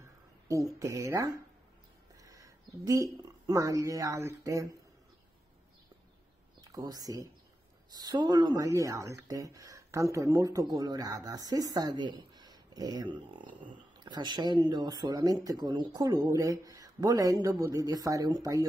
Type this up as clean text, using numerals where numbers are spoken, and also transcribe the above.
Intera di maglie alte, così, solo maglie alte, tanto è molto colorata. Se state facendo solamente con un colore, volendo potete fare un paio.